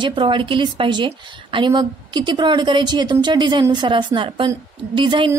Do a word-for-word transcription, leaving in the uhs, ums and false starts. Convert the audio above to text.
Provide केलीच पाहिजे. आणि मग किती प्रोव्हाइड करायची हे तुमच्या डिझाईननुसार असणार, पण डिझाईन.